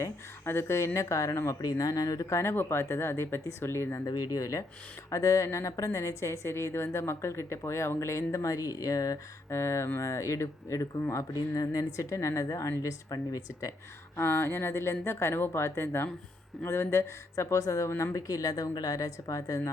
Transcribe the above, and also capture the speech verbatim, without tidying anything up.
அதுக்கு என்ன காரணம் அப்படின்னா, நான் ஒரு கனவு பார்த்தது, அதை பற்றி சொல்லியிருந்தேன் அந்த வீடியோவில். அதை நான் அப்புறம் நினச்சேன், சரி இது வந்து மக்கள்கிட்ட போய் அவங்கள எந்த மாதிரி எடு எடுக்கும் அப்படின்னு நினச்சிட்டு நான் அதை அன்லிஸ்ட் பண்ணி வச்சுட்டேன். நான் அதில் எந்த கனவு பார்த்தேன் தான், அது வந்து சப்போஸ் அது நம்பிக்கை இல்லாதவங்களை யாராச்சும் பார்த்ததுன்னா.